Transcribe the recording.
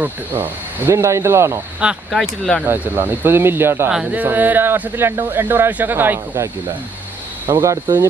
Fruit. ഇത് ഉണ്ടായിട്ടുള്ളതാണോ? ആ, കായ്ച്ചിട്ടുള്ളതാണ്. കായ്ച്ചിട്ടുള്ളതാണ്. ഇപ്പൊ ഇത് മില്ലാട്ടാ. വർഷത്തിൽ രണ്ട് പ്രാവശ്യമൊക്കെ കായ്ക്കും. കായ്ക്കില്ല. നമുക്ക് അടുത്തത്.